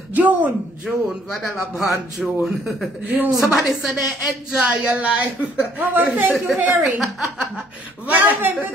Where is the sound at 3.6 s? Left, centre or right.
Centre.